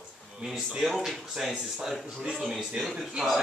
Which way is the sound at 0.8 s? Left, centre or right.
Centre.